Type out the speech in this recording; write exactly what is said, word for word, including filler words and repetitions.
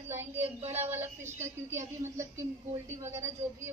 लाएंगे बड़ा वाला फिश का, क्योंकि अभी मतलब कि गोल्डी वगैरह जो भी है।